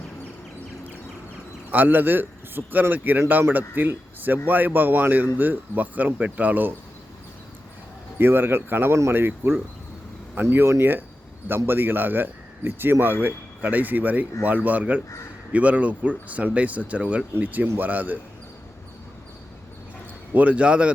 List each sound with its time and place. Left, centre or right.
1.7 s speech: right
8.2 s speech: right
20.3 s speech: right